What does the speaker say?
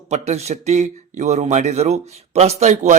ಪಟ್ಟಣಶೆಟ್ಟಿ ಇವರು ಮಾಡಿದರು. ಪ್ರಾಸ್ತಾವಿಕವಾಗಿ.